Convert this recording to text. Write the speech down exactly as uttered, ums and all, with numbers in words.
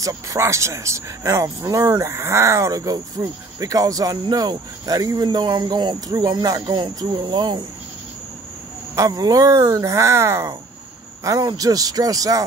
It's a process, and I've learned how to go through because I know that even though I'm going through, I'm not going through alone. I've learned how. I don't just stress out.